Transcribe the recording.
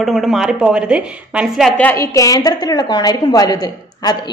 ഇങ്ങോട്ടും മാറിപ്പോവരുത്. മനസ്സിലാക്കുക, ഈ കേന്ദ്രത്തിലുള്ള കോണായിരിക്കും വലുത്. അത്.